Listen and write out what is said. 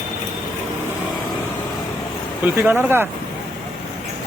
कुल्फी खाणार का?